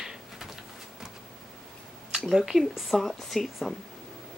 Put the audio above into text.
Loki sees them.